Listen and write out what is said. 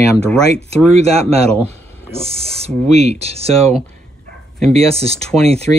Rammed right through that metal. Yep. Sweet. So MBS is 23.